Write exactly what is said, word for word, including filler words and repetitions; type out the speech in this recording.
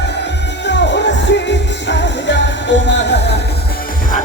또다시 찾아오나.